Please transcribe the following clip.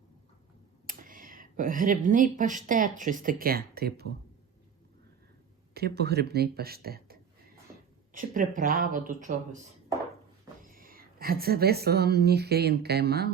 Грибний паштет, щось таке, типу. Типу грибний паштет. Чи приправа до чогось. А це вислала мені хрінка, і мама.